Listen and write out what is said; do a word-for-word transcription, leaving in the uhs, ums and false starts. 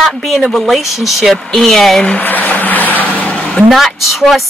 Be in a relationship and not trust.